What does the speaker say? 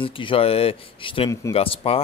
Que já é extremo com Gaspar.